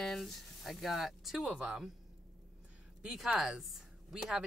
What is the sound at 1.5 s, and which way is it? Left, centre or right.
Speech, right.